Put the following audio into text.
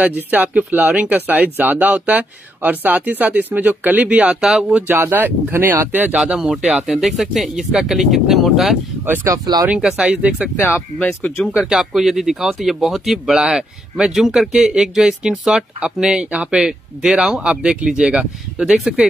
जिससे आपके फ्लावरिंग का साइज ज्यादा होता है और साथ ही साथ इसमें जो कली भी आता है वो ज्यादा घने आते हैं, ज्यादा मोटे आते हैं। देख सकते हैं इसका कली कितने मोटा है और इसका फ्लावरिंग का साइज देख सकते हैं आप। मैं इसको जूम करके आपको यदि दिखाऊं तो ये बहुत ही बड़ा है। मैं जूम करके एक जो है स्क्रीनशॉट अपने यहाँ पे दे रहा हूँ, आप देख लीजिएगा। तो देख सकते हैं।